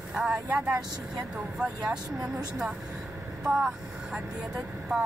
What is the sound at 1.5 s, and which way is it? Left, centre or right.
Speech, centre.